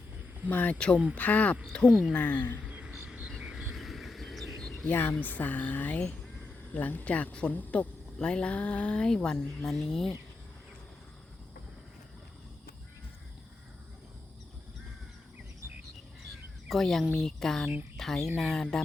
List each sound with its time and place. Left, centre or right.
0.4 s speech: left
1.7 s speech: centre
2.1 s speech: left
2.6 s a sound: right
2.9 s vehicle: centre
3.4 s a sound: centre
4.9 s speech: left
5.2 s speech: left
8.2 s speech: centre
16.6 s speech: centre